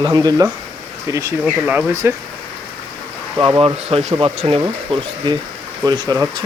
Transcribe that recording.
আলহামদুলিল্লাহ 30-এর মতো লাভ হয়েছে। তো আবার 600 বাচ্চা নেব, পরিস্থিতি পরিষ্কার হচ্ছে।